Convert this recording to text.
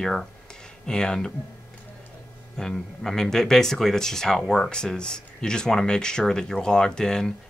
Here. And I mean, basically that's just how it works, is you just want to make sure that you're logged in.